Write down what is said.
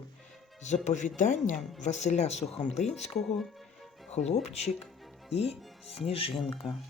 З оповіданням Василя Сухомлинського «Хлопчик і Сніжинка».